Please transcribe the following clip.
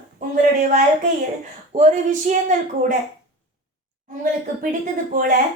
உங்களுடைய வாழ்க்கையில் ஒரு விஷயங்கள் கூட உங்களுக்கு பிடித்தது போல.